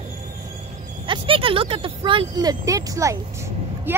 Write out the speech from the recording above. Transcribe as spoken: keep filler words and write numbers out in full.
Let's take a look at the front and the ditch lights.